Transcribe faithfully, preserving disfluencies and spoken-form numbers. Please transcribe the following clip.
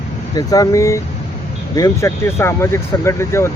त्याचा मी भीमशक्ती सामाजिक संघटनेच्या.